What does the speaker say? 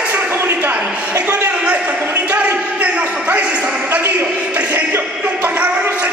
Extracomunitari, e quando erano extracomunitari nel nostro paese stavano da Dio, per esempio non pagavano.